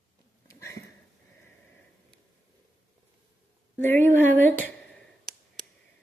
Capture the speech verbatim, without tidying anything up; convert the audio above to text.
There you have it.